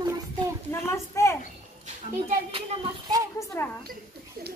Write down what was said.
नमस्ते। नमस्ते। टीचर जी नमस्ते। खुश रहा।